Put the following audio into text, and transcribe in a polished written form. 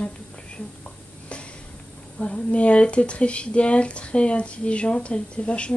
Un peu plus jeune, quoi. Voilà. Mais elle était très fidèle, très intelligente, elle était vachement